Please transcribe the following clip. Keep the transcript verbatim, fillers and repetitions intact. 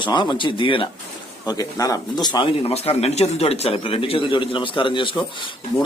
మంచి దీవెన. ఓకే నాన్న, ముందు స్వామిని నమస్కారం. రెండు చేతులు జోడించాలి. ఇప్పుడు రెండు చేతులు జోడించి నమస్కారం చేసుకో. మూడు.